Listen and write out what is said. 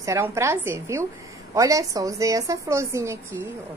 Será um prazer, viu? Olha só, usei essa florzinha aqui, ó.